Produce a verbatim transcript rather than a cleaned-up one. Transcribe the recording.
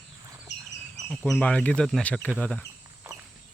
कोण बाळगीतच नाही शक्यतो आता.